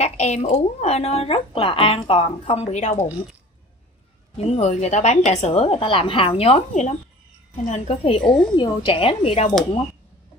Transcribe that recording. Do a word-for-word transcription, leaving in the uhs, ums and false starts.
Các em uống nó rất là an toàn, không bị đau bụng. Những người người ta bán trà sữa người ta làm hào nhoáng vậy lắm, cho nên có khi uống vô trẻ nó bị đau bụng á.